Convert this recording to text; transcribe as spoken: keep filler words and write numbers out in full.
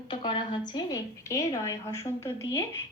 করা হচ্ছে রেফকে রয় হসন্ত দিয়ে।